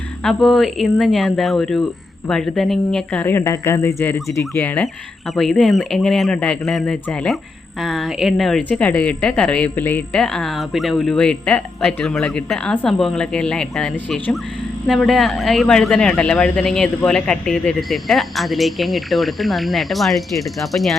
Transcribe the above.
അപ്പോൾ ഇന്ന് ഞാൻ എന്താ ഒരു വഴുതനങ്ങ കറി ഉണ്ടാക്കാമെന്ന് വിചാരിച്ചിരിക്കുകയാണ്. അപ്പോൾ ഇത് എങ്ങനെയാണ് ഉണ്ടാക്കണതെന്ന് വെച്ചാൽ, എണ്ണ ഒഴിച്ച് കടുകിട്ട് കറിവേപ്പിലയിട്ട് പിന്നെ ഉലുവയിട്ട് വറ്റൽമുളകിട്ട് ആ സംഭവങ്ങളൊക്കെ എല്ലാം ഇട്ടതിന് ശേഷം നമ്മുടെ ഈ വഴുതന ഉണ്ടല്ലോ, വഴുതനങ്ങ ഇതുപോലെ കട്ട് ചെയ്തെടുത്തിട്ട് അതിലേക്ക് അങ്ങ് ഇട്ട് കൊടുത്ത് നന്നായിട്ട് വഴറ്റിയെടുക്കുക. അപ്പോൾ ഞാൻ